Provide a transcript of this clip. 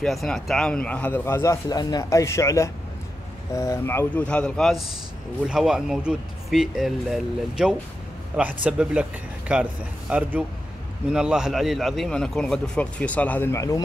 في أثناء التعامل مع هذه الغازات، لأن أي شعلة مع وجود هذا الغاز والهواء الموجود في الجو راح تسبب لك كارثة. أرجو من الله العلي العظيم أن أكون قد وفقت في إيصال هذه المعلومة.